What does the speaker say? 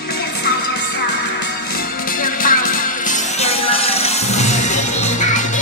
Look inside yourself. You'll find your emotions.